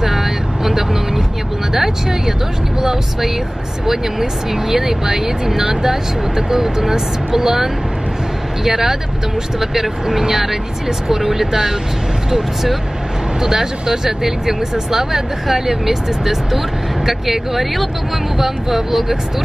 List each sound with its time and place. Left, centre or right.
0.0 s vehicle: centre
1.7 s speech: centre